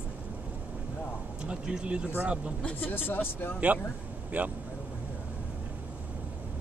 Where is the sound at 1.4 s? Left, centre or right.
Centre.